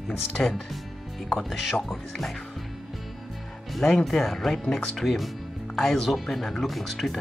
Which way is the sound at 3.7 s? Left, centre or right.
Centre.